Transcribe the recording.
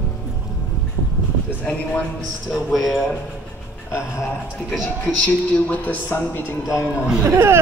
Does anyone still wear a hat? Because you should do with the sun beating down on you.